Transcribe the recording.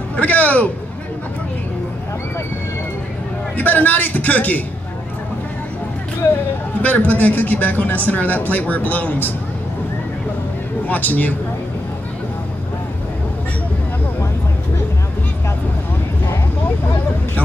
Here we go. You better not eat the cookie. You better put that cookie back on that center of that plate where it belongs. I'm watching you.